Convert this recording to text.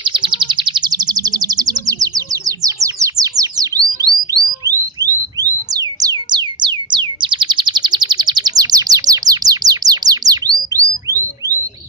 (no speech)